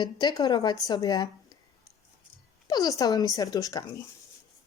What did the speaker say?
Dekorować sobie pozostałymi serduszkami.